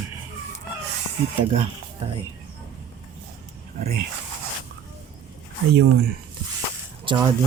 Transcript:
Itaga tay. Are. Ayun. Tsaka.